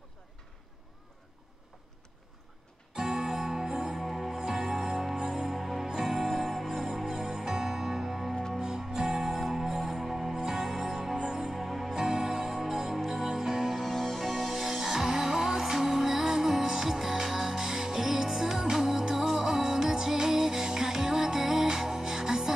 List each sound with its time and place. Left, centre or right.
2.9 s music: right
4.0 s music: centre
6.1 s music: centre
9.8 s music: centre
11.9 s music: right
13.8 s music: centre